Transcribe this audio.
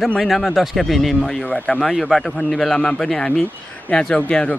महिनामा 10 खेप हिँडेँ म यो बाटामा। यो बाटो खन्ने बेलामा पनि हामी यहाँ चौकिया।